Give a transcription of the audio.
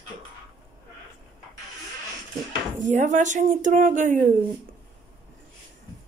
Я ваши не трогаю.